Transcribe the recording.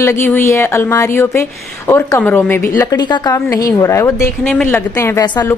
लगी हुई है अलमारियों पे और कमरों में भी। लकड़ी का काम नहीं हो रहा है, वो देखने में लगते हैं वैसा लुक।